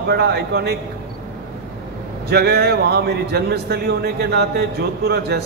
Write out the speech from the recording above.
बड़ा आइकॉनिक जगह है, वहाँ मेरी जन्मस्थली होने के नाते जोधपुर और।